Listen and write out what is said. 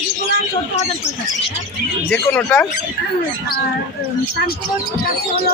14,000 করে যাচ্ছে। যে কোনোটা। আর সানকুমোর কাছে হলো।